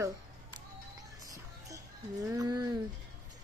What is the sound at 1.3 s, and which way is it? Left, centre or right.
Music, centre.